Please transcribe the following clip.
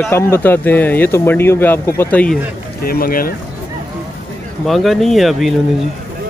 कम बताते हैं, ये तो मंडियों पे आपको पता ही है। ये मंगा ना? मांगा नहीं है अभी इन्होंने जी।